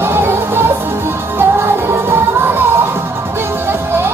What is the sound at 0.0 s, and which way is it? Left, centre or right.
Music, right.